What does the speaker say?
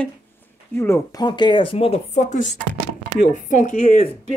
You little punk ass motherfuckers. You little funky ass bitch.